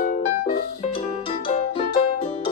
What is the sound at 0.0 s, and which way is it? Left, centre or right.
Music, left.